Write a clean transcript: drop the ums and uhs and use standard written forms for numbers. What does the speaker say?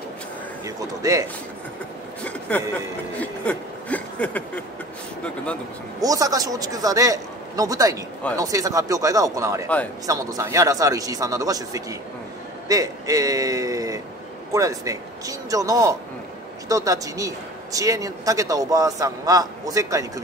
ということで、なんか何でもそれ。大阪松竹座での舞台にの制作発表会が行われ、久本さんやラサール石井さんなどが出席、で、これはですね、近所の人たちに知恵に長けたおばあさんがおせっかいに首